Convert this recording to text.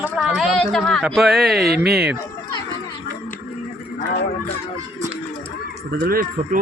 Apa, ei, Mit?